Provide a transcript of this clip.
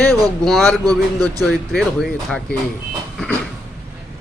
ও গোঁয়ার গোবিন্দ চরিত্রের হয়ে থাকে।